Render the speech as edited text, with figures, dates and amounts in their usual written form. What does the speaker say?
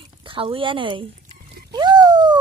खावैया नै।